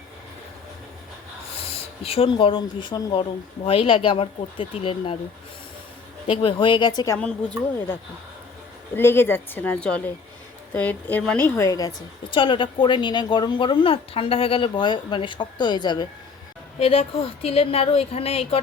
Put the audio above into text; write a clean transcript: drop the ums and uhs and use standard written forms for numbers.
ভীষণ গরম, ভীষণ গরম, ভয়ই লাগে আমার করতে তিলের নাড়ু। দেখবে হয়ে গেছে কেমন বুঝবো, এ দেখো লেগে যাচ্ছে না জলে, তো এর মানেই হয়ে গেছে। চলো ওটা করে নিই, না গরম গরম না ঠান্ডা হয়ে গেলে ভয়, মানে শক্ত হয়ে যাবে। এ দেখো তিলের নাড়ু এখানে এই।